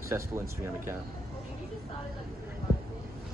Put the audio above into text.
Successful Instagram account.